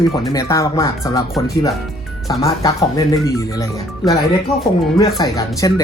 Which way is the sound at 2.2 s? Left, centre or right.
Centre.